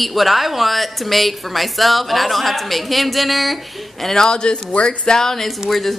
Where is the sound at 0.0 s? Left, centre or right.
Centre.